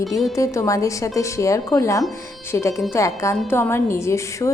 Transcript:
ভিডিওতে তোমাদের সাথে শেয়ার করলাম সেটা কিন্তু একান্ত আমার নিজস্ব।